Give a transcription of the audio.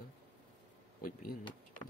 Ой, блин, ну, типа.